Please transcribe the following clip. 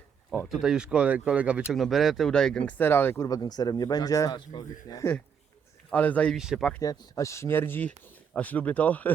O, tutaj już kolega wyciągnął beretę, udaje gangstera, ale kurwa gangsterem nie będzie. Aczkolwiek, nie? Ale zajebiście pachnie, aż śmierdzi, aż lubię to.